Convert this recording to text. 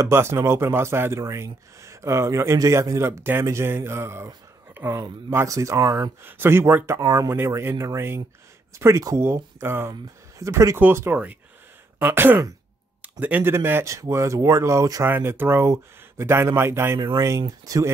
Busting them open outside of the ring. You know, MJF ended up damaging Moxley's arm. So he worked the arm when they were in the ring. It's pretty cool. It's a pretty cool story. The end of the match was Wardlow trying to throw the Dynamite Diamond Ring to